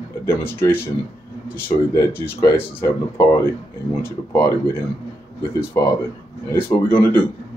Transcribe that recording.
A demonstration to show you that Jesus Christ is having a party and he wants you to party with him, with his Father. And that's what we're going to do.